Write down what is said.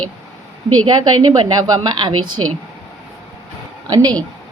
ભેગા કરીને બનાવવામાં આવે છે. અને.